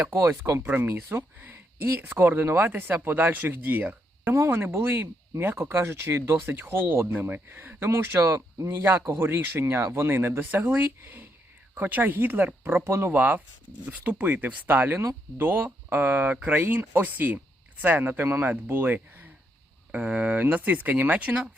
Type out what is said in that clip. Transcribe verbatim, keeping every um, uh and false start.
Якогось компромісу і скоординуватися в подальших діях. Перемовини були, м'яко кажучи, досить холодними, тому що ніякого рішення вони не досягли. Хоча Гітлер пропонував вступити в Сталіну до е, країн Осі. Це на той момент були е, нацистська Німеччина,